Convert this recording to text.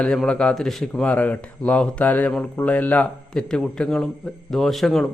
നമ്മളെ കാത്തുരക്ഷിക്കുമാറാകട്ടെ. അള്ളാഹു താല നമ്മൾക്കുള്ള എല്ലാ തെറ്റുകുറ്റങ്ങളും ദോഷങ്ങളും.